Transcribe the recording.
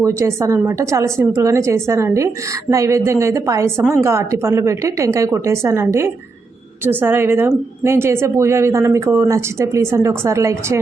పూజ చేస్తాను అనమాట. చాలా సింపుల్గానే చేశానండి. నైవేద్యంగా అయితే పాయసము ఇంకా అరటి పండ్లు పెట్టి టెంకాయ కొట్టేశానండి. చూసారా ఈ విధంగా నేను చేసే పూజా విధానం మీకు నచ్చితే ప్లీజ్ అండి ఒకసారి లైక్ చేయండి.